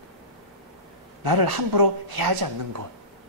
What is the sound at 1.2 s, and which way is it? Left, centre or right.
A woman's voice, right.